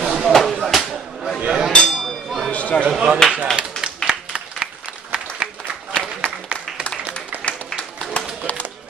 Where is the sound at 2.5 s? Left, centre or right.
Left.